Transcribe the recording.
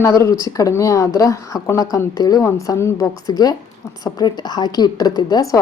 ಏನಾದರೂ ರುಚಿ ಕಡಿಮೆ ಆದ್ರೆ ಹಾಕೊಳಕ್ಕಂತೇಳಿ ಒಂದು ಸಣ್ಣ ಬಾಕ್ಸ್ಗೆ ಸಪ್ರೇಟ್ ಹಾಕಿ ಇಟ್ಟಿರ್ತಿದ್ದೆ. ಸೊ.